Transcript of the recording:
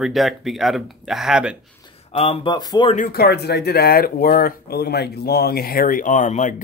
Deck out of a habit. But four new cards that I did add were, oh, look at my long, hairy arm. My